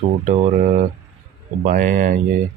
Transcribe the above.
Suit और बाएं हैं ये।